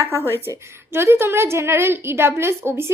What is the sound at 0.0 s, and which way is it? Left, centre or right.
A woman's voice, right.